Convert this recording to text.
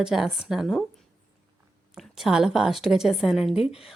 చేస్తున్నాను. చాలా ఫాస్ట్గా చేశానండి.